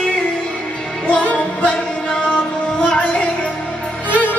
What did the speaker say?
وهم بين أضلاعي.